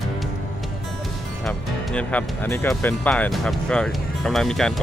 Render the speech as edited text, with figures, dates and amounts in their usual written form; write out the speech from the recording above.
ครับเนี่ยครับ อันนี้ก็เป็นป้ายนะครับ ก็กำลังมีการก่อ